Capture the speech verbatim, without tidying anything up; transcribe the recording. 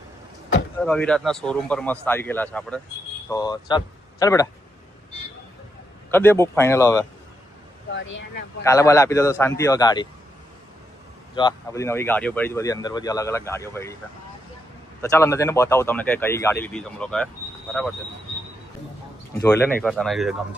રવિરાજના showroom પર મસ્ત આવી ગયેલા છે આપણે. તો ચાલ ચાલ બેટા, કરી દે બુક ફાઇનલ હવે. કાલે બાલે આપી દો તો શાંતિ હવે ગાડી. જો, આ બધી નવી ગાડીઓ પડી છે, બધી અંદર બધી અલગ અલગ ગાડીઓ પડી છે. તો ચાલ, અંદર જઈને બતાવું તમને કે કઈ ગાડી લીધી છે અમે લોકોએ. બરાબર છે, જોઈ લે ને એકવાર, તને ગમતી.